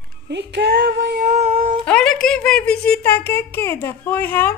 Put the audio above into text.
E cá, banho. Olha quem veio visitar a Quequeda. Foi